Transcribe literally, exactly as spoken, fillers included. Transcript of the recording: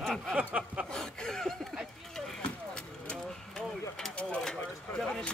I feel like.